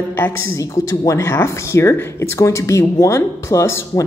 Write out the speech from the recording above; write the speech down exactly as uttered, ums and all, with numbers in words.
X is equal to one half here, it's going to be one plus one.